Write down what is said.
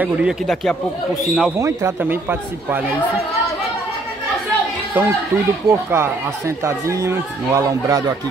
Categoria que daqui a pouco, por sinal, vão entrar também participar, né? Isso. Estão tudo por cá, assentadinho, no alambrado aqui.